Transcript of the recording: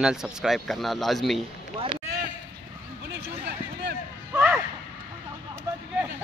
Channel subscribe करना लाजमी।